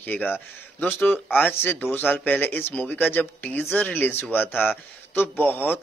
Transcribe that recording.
देखिएगा। दोस्तों आज से 2 साल पहले इस मूवी का जब टीजर रिलीज हुआ था तो बहुत।